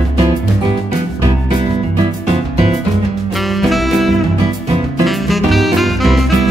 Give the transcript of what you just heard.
(no speech)